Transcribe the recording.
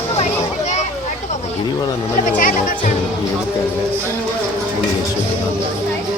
கிரிவலம் நடந்து வர பக்தர்களுக்கு எதுக்காக மூலிகை சூப்பு?